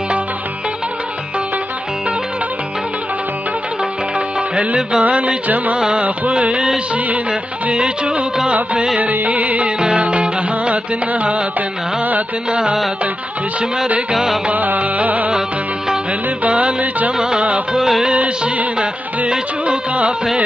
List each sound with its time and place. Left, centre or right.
5.0 s music: right
5.8 s music: right
7.7 s music: right
9.0 s music: right
9.8 s music: centre
10.0 s music: right
12.4 s music: right
14.1 s music: centre
14.5 s music: right
16.4 s music: right
17.2 s music: right
17.7 s music: centre
18.0 s music: right
19.6 s music: right